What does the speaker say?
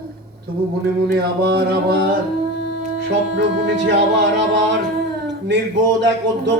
তবু মনে মনে আবার আবার স্বপ্ন বুনেছি, আবার আবার নির্বোধ এক অদ্য।